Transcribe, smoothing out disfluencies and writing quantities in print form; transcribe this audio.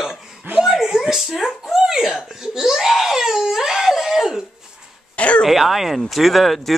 My name is Sam Quia. Hey Ian, do the